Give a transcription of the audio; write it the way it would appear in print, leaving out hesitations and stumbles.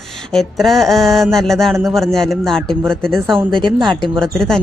എത്ര നല്ലതാണെന്ന് പറഞ്ഞാലും നാട്ടിൻപുറത്തിന്റെ സൗന്ദര്യം നാട്ടിൻപുറത്തിന് തന്നെ.